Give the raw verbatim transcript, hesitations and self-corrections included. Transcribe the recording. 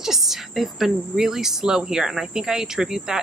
Just, they've been really slow here, and I think I attribute that